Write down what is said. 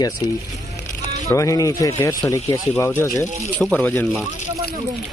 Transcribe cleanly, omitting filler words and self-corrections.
81. રોહિણી છે, 1381 ભાવ થયો છે, સુપર વજનમાં.